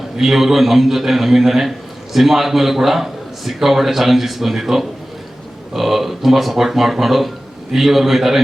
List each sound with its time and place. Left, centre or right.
0.2 s a man's voice: centre